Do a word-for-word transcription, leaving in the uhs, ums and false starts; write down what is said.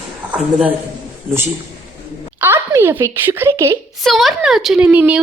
ಅನ್ನದಾಗಿ ಲುಸಿ. ಆತ್ಮೀಯ ವೀಕ್ಷಕರಿಗೆ ಸುವರ್ಣ ಜನನಿ.